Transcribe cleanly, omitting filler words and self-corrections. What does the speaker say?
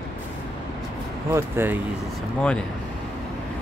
Вот, дорогие дети, море.